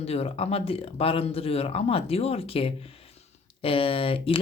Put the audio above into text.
Barındırıyor ama diyor ki.